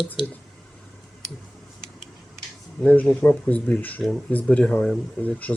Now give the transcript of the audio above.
Нижню кнопку збільшуємо і зберігаємо. Якщо